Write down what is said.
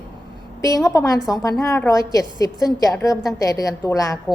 ปีงบประมาณ 2570 ซึ่งจะเริ่มตั้งแต่เดือนตุลาคม